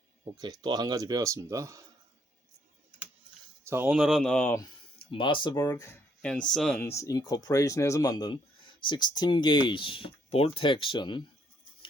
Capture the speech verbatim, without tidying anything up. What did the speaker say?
오케이, 또 한 가지 배웠습니다. 자, 오늘은 어, Mossberg and Sons Incorporation에서 만든 식스틴 gauge bolt action.